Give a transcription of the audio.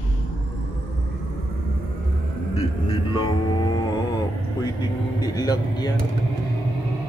Hindi nila pwedeng hindi lagyan.